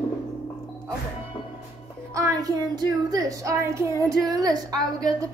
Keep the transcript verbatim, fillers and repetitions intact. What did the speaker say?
Okay. I can do this. I can do this. I will get the